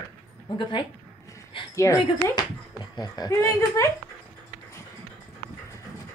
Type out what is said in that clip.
Wanna go play? Yeah. Wanna go play? You wanna go play?